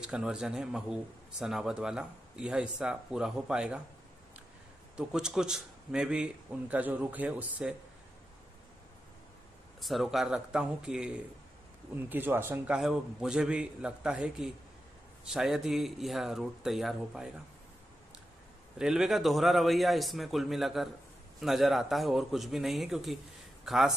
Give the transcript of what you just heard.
Conversion है महू सनावद वाला, यह हिस्सा पूरा हो पाएगा। तो कुछ कुछ मैं भी उनका जो रुख है उससे सरोकार रखता हूँ कि उनकी जो आशंका है वो मुझे भी लगता है कि शायद ही यह रूट तैयार हो पाएगा। रेलवे का दोहरा रवैया इसमें कुल मिलाकर नज़र आता है और कुछ भी नहीं है, क्योंकि खास।